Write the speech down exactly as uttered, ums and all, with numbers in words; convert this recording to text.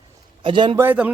અજનભાઈ, તમને.